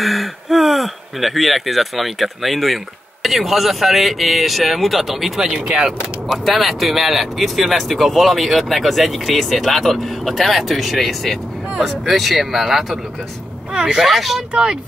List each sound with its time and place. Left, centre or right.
0.0 s speech: centre
5.4 s speech: centre
6.2 s speech: centre
13.7 s speech: centre
14.0 s speech: centre